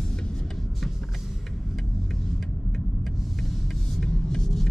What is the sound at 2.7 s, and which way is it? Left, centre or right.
Vehicle, centre.